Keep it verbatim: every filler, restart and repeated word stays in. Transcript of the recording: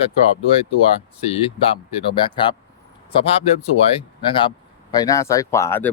ตัดกรอบด้วยตัวสีดำ piano black ครับ สภาพเดิมสวยนะครับไฟหน้าซ้ายขวาเดิม.